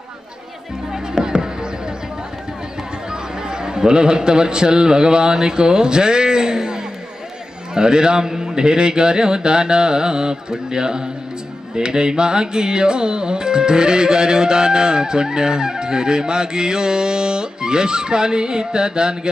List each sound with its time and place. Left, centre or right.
3.1 s a man's voice: right
7.7 s music: right